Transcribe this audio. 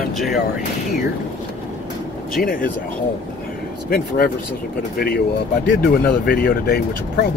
JR here. Gina is at home. It's been forever since we put a video up. I did do another video today, which will probably